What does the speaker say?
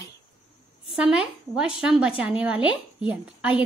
समय व श्रम बचाने वाले यंत्र। आइए।